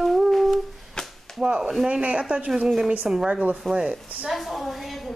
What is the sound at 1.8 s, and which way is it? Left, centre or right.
Speech, right.